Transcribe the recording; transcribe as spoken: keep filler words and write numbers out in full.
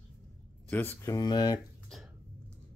Disconnect.